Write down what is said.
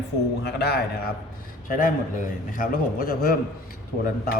ฟูก็ได้นะครับ ใช้ได้หมดเลยนะครับ แล้วผมก็จะเพิ่มถั่วลันเตา